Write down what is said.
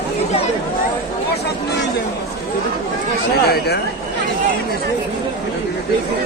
এটা।